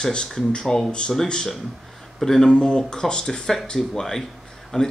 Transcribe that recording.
Access control solution, but in a more cost-effective way, and